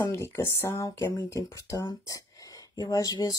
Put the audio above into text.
Medicação, que é muito importante. Eu às vezes